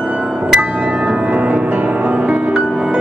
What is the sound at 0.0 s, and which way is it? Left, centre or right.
Music, centre.